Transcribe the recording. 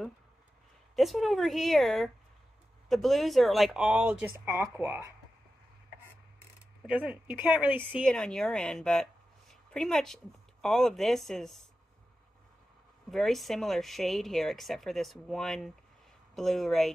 This one over here, the blues are like all just aqua. It doesn't, you can't really see it on your end, but pretty much all of this is very similar shade here, except for this one blue right